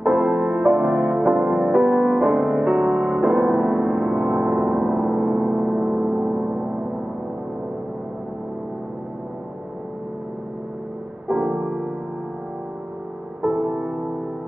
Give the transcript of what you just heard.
(no speech)